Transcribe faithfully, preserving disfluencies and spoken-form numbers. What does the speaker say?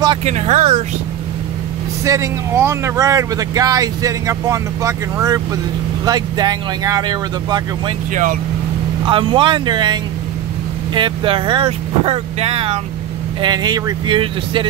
Fucking hearse sitting on the road with a guy sitting up on the fucking roof with his leg dangling out over the fucking windshield. I'm wondering if the hearse broke down and he refused to sit.